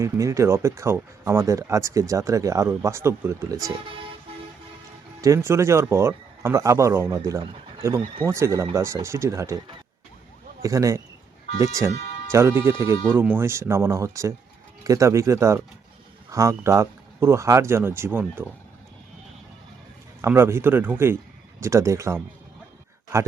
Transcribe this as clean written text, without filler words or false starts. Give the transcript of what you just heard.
মিনিটের অপেক্ষাও আমাদের আজকের যাত্রাকে আরও বাস্তব করে তুলেছে। ট্রেন চলে যাওয়ার পর আমরা আবার রওনা দিলাম এবং পৌঁছে গেলাম রাজশাহী সিটির হাটে। এখানে দেখছেন চারিদিকে থেকে গরু মহিষ নামানো হচ্ছে, ক্রেতা বিক্রেতার হাঁক ডাক, পুরো হাট যেন জীবন্ত। আমরা ভিতরে ঢুকেই যেটা দেখলাম, হাটে।